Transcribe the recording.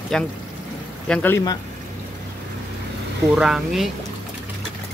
Yang kelima, kurangi.